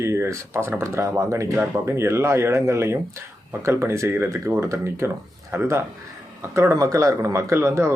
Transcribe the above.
பாசனப்படுத்துகிறாங்க, அங்கே நிற்கிறாருப்பா அப்படின்னு எல்லா இடங்கள்லையும் மக்கள் பணி செய்கிறதுக்கு ஒருத்தர் நிற்கணும். அதுதான் மக்களோட மக்களாக இருக்கணும். மக்கள் வந்து.